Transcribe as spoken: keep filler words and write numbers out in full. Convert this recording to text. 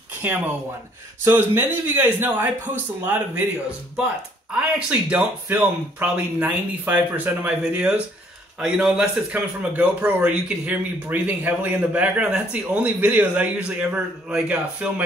camo one. So as many of you guys know, I post a lot of videos, but I actually don't film probably ninety-five percent of my videos. Uh, you know, unless it's coming from a GoPro where you can hear me breathing heavily in the background. That's the only videos I usually ever like uh, film.